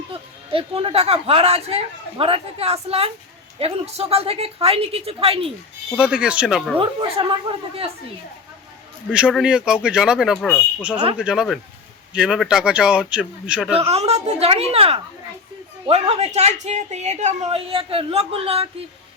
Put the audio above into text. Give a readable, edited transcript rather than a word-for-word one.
তো এই 15 টাকা ভাড়া আছে, ভাড়া থেকে আসলাম। এখন সকাল থেকে খাইনি, কিছু খাইনি। কোথা থেকে এসছেন আপনারা? নূরপুর সামারপুর থেকে আসছি। বিষয়টা নিয়ে কাউকে জানাবেন আপনারা? প্রশাসনকে জানাবেন যে এভাবে টাকা চাওয়া হচ্ছে বিষয়টা? তো আমরা তো জানি না, ওইভাবে চাইছে। তো এটা ওই এক লোক বললো কি।